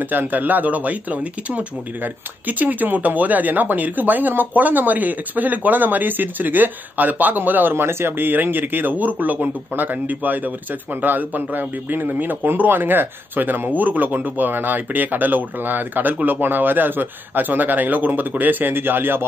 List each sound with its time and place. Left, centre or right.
0.0 s speech: right
7.7 s speech: right